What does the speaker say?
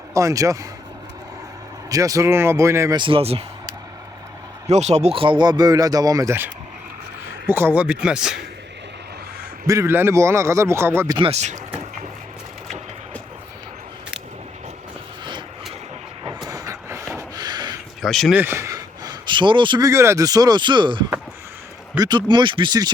Ancak Cesur'un ona boyun eğmesi lazım. Yoksa bu kavga böyle devam eder. Bu kavga bitmez. Birbirlerini boğana kadar bu kavga bitmez. Ya şimdi Soros'u bir göredi Soros'u. Bir tutmuş bir sirke.